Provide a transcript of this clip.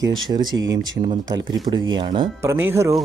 Share ചെയ്യുകയും ചെയ്യണമെന്ന് താല്പര്യപ്പെടുകയാണ്. പ്രമേഹ രോഗം.